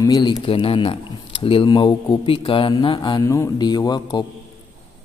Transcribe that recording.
Milikeunana lil mauqufi kana anu diwaqaf.